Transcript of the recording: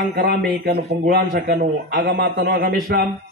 Karami kanu penggulan sa kanu agama tanu agama Islam.